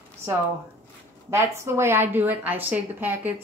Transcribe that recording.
So that's the way I do it. I save the packets.